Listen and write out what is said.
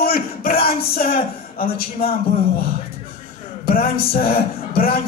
Braň se, ale čím mám bojovat? Braň se, braň.